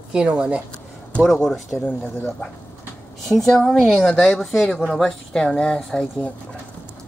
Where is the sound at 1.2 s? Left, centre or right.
Centre.